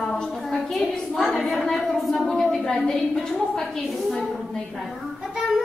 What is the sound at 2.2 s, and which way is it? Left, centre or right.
A woman's voice, centre.